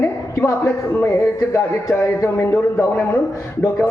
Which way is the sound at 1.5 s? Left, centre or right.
Left.